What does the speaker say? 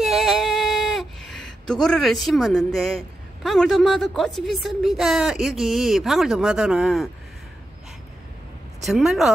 예, 두 그루를 심었는데 방울토마토 꽃이 피습니다. 여기 방울토마토는 정말로.